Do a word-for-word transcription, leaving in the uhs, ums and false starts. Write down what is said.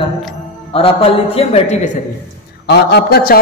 और आपका lithium battery के जरिए और आपका।